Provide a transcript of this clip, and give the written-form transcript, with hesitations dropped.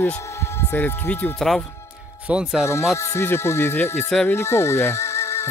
Серед квітів, трав, сонце, аромат, свіже повітря, і це виліковує.